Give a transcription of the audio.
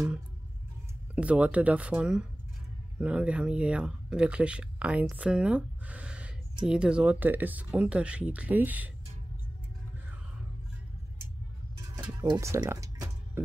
Sorte davon. Ne, wir haben hier ja wirklich einzelne. Jede Sorte ist unterschiedlich. Upsala.